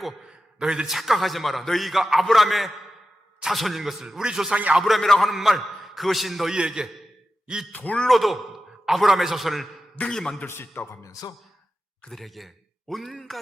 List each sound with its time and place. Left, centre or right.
0.3 s a man's voice: centre
0.9 s a man's voice: centre
4.5 s speech: right
4.8 s a man's voice: centre
6.5 s speech: centre
7.7 s speech: left
8.0 s a man's voice: centre
10.1 s a man's voice: centre
10.4 s a man's voice: left
12.1 s a man's voice: centre